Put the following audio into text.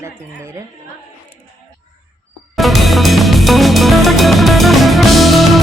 ತಿಂಡೇರು.